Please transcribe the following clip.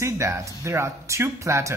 See that there are two platters.